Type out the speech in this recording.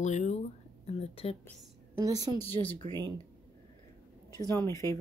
Blue and the tips. And this one's just green, which is not my favorite.